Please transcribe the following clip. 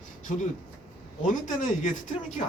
저도 어느 때는 이게 스트리밍 키가.